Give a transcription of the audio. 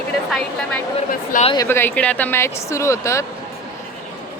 इकडे साईडला मॅटवर बसला. हे बघा, इकडे आता मॅच सुरू होतं.